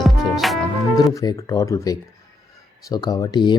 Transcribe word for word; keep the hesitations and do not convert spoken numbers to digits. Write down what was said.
Subscribers అందరూ fake, total fake. So కాబట్టి ఏ.